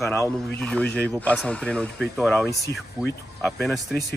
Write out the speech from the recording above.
Canal. No vídeo de hoje aí vou passar um treinão de peitoral em circuito, apenas 3